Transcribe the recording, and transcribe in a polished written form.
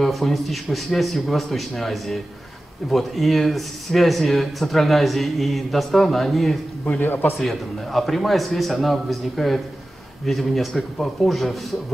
фаунистическую связь с Юго-Восточной Азией. Вот. И связи Центральной Азии и Индостана, они были опосредованы. А прямая связь, она возникает, видимо, несколько позже, в